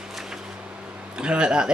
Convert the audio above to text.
I like that.